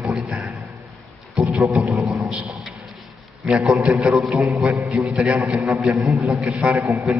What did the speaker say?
Napoletano. Purtroppo non lo conosco. Mi accontenterò dunque di un italiano che non abbia nulla a che fare con quel